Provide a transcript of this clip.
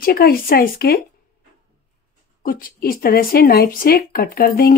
नीचे का हिस्सा इसके कुछ इस तरह से नाइफ से कट कर देंगे।